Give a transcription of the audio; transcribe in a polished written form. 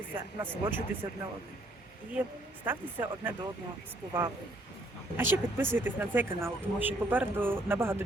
Насолоджуйтеся одне одним і ставтеся одне до одного з повагою. А ще підписуйтесь на цей канал, тому що попереду набагато.